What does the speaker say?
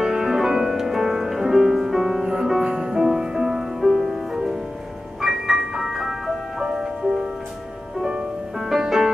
(no speech)